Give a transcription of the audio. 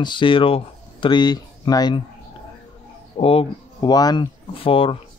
0 3 9 og 1 4.